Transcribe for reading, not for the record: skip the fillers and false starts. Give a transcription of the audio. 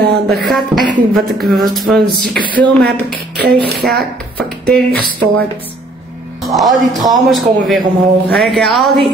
Dat gaat echt niet. Wat voor een zieke film heb ik gekregen, gek. Fucking tering gestoord. Al die trauma's komen weer omhoog. Hè? Al die